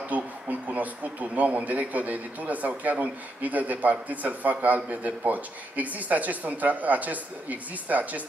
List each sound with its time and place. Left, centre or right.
0.1 s a man's voice: right